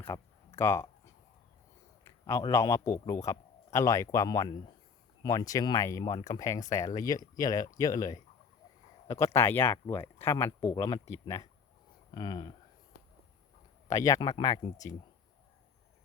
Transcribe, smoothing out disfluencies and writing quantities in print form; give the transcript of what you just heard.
ครับ ก็ เอาลองมาปลูกดูครับ อร่อยกว่าหม่อนเชียงใหม่หม่อนกำแพงแสนอะไรเยอะเยอะเลยเยอะเลย แล้วก็ตายยากด้วย ถ้ามันปลูกแล้วมันติดนะ ตายยากมากๆจริงๆ